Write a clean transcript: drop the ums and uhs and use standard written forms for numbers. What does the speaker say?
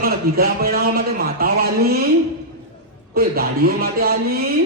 તમારા દીકરા પરણાવવા માટે માતાઓ આલી, કોઈ ગાડીઓ માટે આલી.